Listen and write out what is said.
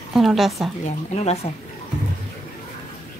Anong lasa? Yan. Anong lasa?